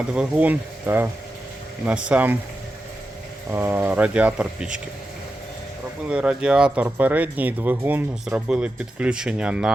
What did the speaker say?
Двигун та на сам радіатор пічки. Робили радіатор передній, двигун, зробили підключення на